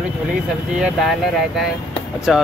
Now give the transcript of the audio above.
छोले की सब्जी है, दाल है, रायता है। अच्छा।